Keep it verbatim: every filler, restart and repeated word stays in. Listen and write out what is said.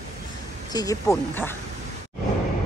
ที่ญี่ปุ่นค่ะ